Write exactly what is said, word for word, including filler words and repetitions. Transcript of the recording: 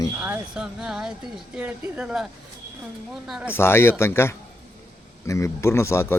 ಆಯ್ತು ಸ್ವಾಮಿ, ಆಯಿತು. ಇಷ್ಟು ಹೇಳ್ತೀರಲ್ಲ, ಒಂದು ಮೂರು ನಾಲ್ಕು. ಸಾಯೋ ತನಕ ನಿಮ್ಮಿಬ್ಬರನ್ನು ಸಾಕೋ.